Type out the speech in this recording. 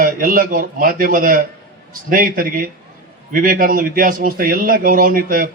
ಎಲ್ಲ ಮಾಧ್ಯಮದ ಸ್ನೇಹಿತರಿಗೆ, ವಿವೇಕಾನಂದ ವಿದ್ಯಾಸಂಸ್ಥೆ ಎಲ್ಲ ಗೌರವಾನ್ವಿತ.